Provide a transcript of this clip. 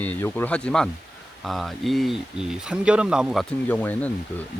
요구를 하지만 이 산겨름 나무 같은 경우에는 그